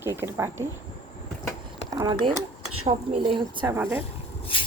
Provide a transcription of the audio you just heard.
কেকের পার্টি। আমাদের সব মিলে হচ্ছে আমাদের।